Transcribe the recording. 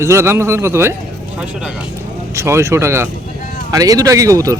জোড়া দাম আছে কত ভাই? 600 টাকা। 600 টাকা। আর এই দুটা কি কবুতর?